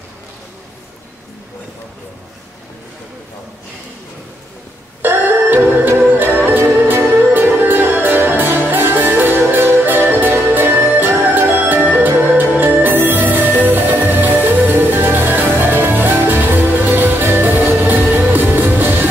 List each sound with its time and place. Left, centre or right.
5.0 s music: right